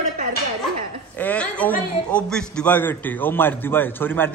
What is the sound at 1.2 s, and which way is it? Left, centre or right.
A man's voice, centre.